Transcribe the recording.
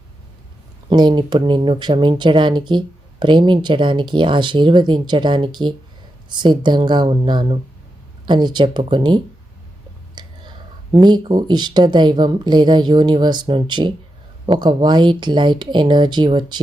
నేను ఇప్పుడు నిన్ను క్షమించడానికి, ప్రేమించడానికి, ఆశీర్వదించడానికి సిద్ధంగా ఉన్నాను అని చెప్పుకుని, మీకు ఇష్టదైవం లేదా యూనివర్స్ నుంచి ఒక white light energy వచ్చి.